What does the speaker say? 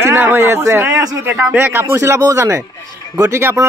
নিচিনা হৈ আছে। এই কাপোৰ চিলাবও জানে। গতিকে আপোনাৰ।